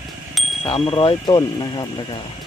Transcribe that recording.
300 ต้นนะครับ แล้วก็